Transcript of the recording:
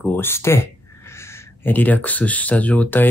をして、リラックスした状態。